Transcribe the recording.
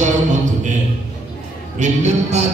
Joy unto them. Remember.